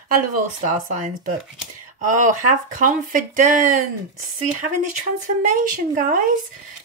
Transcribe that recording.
I love all star signs, but oh, have confidence. So you're having this transformation, guys.